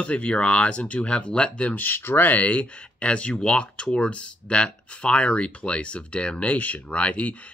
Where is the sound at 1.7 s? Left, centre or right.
Left.